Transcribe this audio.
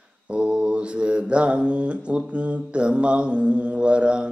Osathaṃ uttamaṃ varaṃ.